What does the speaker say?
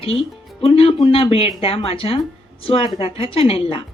पुन्हा पुन्हा भेट द्या माझ्या स्वादगाथा चॅनेलला.